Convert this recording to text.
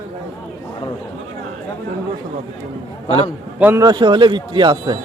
মানে 1500 হলে বিক্রি আছে।